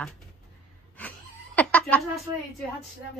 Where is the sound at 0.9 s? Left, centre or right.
Centre.